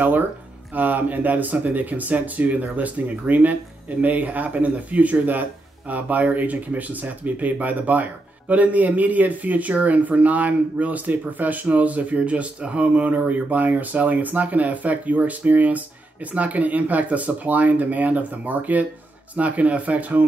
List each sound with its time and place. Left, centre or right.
0.7 s speech: right